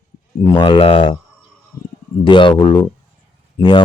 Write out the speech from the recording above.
মালা দেওয়া হলো, নেওয়া।